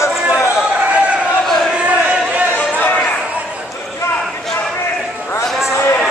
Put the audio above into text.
Grab his hand.